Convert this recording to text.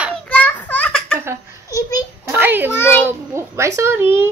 Ay, sorry.